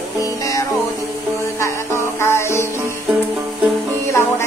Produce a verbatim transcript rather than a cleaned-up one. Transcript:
Mi leo rô chữ khai to khai. Mi lâu.